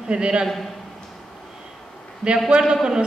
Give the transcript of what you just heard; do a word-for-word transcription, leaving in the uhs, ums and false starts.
Federal. De acuerdo con los